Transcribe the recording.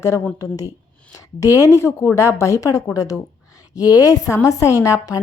ఉంటుంది. దేనికి కూడా భయపడకూడదు. ఏ సమస్య అయినా.